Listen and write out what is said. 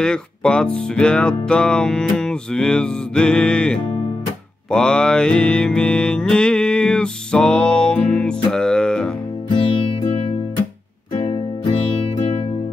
Их под светом звезды по имени Солнце.